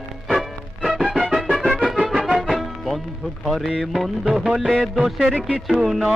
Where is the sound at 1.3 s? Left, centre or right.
Centre.